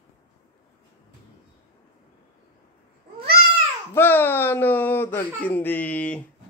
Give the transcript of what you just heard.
బాను దొరికింది.